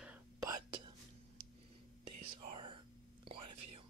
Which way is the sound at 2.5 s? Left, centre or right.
Right.